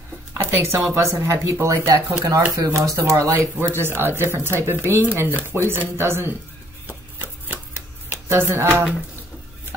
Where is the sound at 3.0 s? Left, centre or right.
Right.